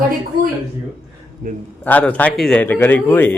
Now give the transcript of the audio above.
ઘડીક હુઈ. આ તો થાકી જાય એટલે ઘડીક હોય.